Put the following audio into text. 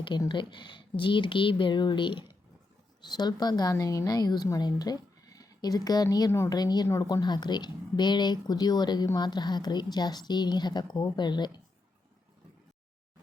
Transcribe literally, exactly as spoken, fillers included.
ಹಾಕೇನಿ ರೀ. ಜೀರಿಗೆ, ಬೆಳ್ಳುಳ್ಳಿ, ಸ್ವಲ್ಪ ಗಾಂಧಣಿನ ಯೂಸ್ ಮಾಡೇನಿ ರೀ. ಇದಕ್ಕೆ ನೀರು ನೋಡಿರಿ, ನೀರು ನೋಡ್ಕೊಂಡು ಹಾಕಿರಿ. ಬೇಳೆ ಕುದಿಯೋವರೆಗೆ ಮಾತ್ರ ಹಾಕಿರಿ, ಜಾಸ್ತಿ ನೀರು ಹಾಕಕ್ಕೆ ಹೋಗಬೇಡ್ರಿ.